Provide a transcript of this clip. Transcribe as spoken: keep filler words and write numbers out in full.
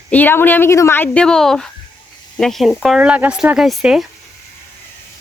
ইরামুনি, আমি কিন্তু মাইর দেবো। দেখেন করলা গাছ লাগাইছে।